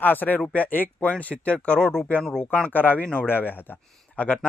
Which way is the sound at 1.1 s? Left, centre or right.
Left.